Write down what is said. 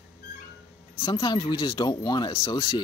Sometimes we just don't want to associate.